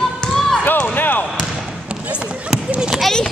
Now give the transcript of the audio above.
Go now. Eddie.